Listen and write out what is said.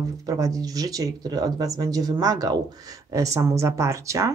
wprowadzić w życie i który od Was będzie wymagał samozaparcia.